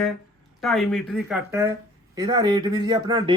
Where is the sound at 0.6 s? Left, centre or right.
Centre.